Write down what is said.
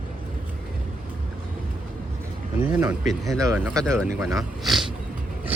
อันนี้ถนนปิดให้เดินแล้วก็เดินดีกว่าเนาะ